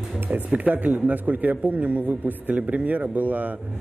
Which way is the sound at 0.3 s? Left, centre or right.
Right.